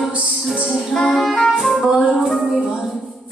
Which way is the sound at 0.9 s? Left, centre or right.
Centre.